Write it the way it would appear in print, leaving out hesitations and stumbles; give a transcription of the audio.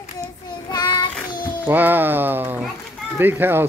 This is happy. Wow. Big house.